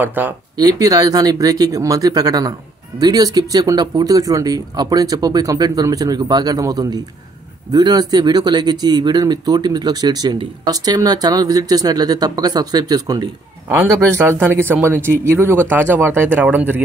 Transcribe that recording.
వార్త ఏపీ రాజధాని బ్రేకింగ్ మంత్రి ప్రకటన. వీడియో స్కిప్ చేయకుండా పూర్తిగా చూడండి, అప్పుడే నేను చెప్పబోయే కంప్లీట్ ఇన్ఫర్మేషన్ మీకు బాగా అర్థమవుతుంది. వీడియో నచ్చితే వీడియోకు లైక్ ఇచ్చి ఈ వీడియోని మీ తోటి మిత్రులకు షేర్ చేయండి. ఫస్ట్ టైం నా ఛానల్ విజిట్ చేసినట్లయితే తప్పక సబ్స్క్రైబ్ చేసుకోండి. ఆంధ్రప్రదేశ్ రాజధానికి సంబంధించి ఈ రోజు ఒక తాజా వార్త అయితే రావడం జరిగింది.